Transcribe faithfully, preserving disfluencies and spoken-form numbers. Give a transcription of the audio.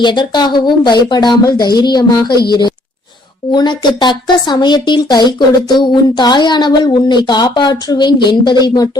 எதற்காகவும் பயப்படாமல் தைரியமாக இரு. உனக்கு தக்க சமயத்தில் கை கொடுத்து உன் தாயானவள் உன்னை காப்பாற்றுவேன் என்பதை மட்டும்.